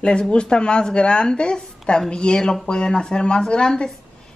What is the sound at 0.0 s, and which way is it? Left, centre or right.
Speech, left.